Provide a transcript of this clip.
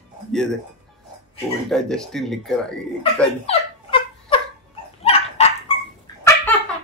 ये देखो उल्टा जस्टिन लिख कर आ गई।